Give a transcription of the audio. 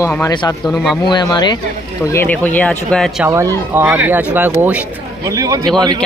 हमारे साथ दोनों मामू हैं हमारे। तो ये देखो ये आ चुका है चावल और ये आ चुका है गोश्त। देखो अभी।